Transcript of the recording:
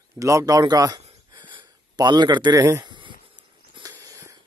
Lockdown का पालन करते रहें।